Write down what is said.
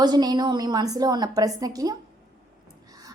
రోజు నేను మీ మనసులో ఉన్న ప్రశ్నకి